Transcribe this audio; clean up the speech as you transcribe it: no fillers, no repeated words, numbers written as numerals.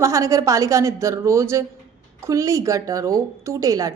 મહાનગરપાલિકાને દરરોજ ખુલ્લી ગટરો, તૂટેલા.